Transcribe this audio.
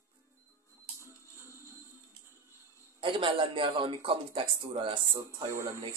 Eggman lennél valami kamu textúra lesz ott, ha jól emlékszem.